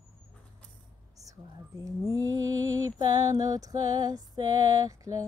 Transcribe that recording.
Sois béni par notre cercle.